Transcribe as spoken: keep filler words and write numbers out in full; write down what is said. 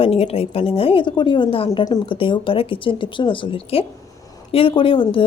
நீங்கள் ட்ரை பண்ணுங்கள். இது கூடயே வந்து அன்றாடம் நமக்கு தேவைப்படுற கிச்சன் டிப்ஸும் நான் சொல்லியிருக்கேன். இது கூடயே வந்து.